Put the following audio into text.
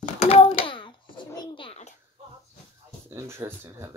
No, Dad. Something bad. It's interesting how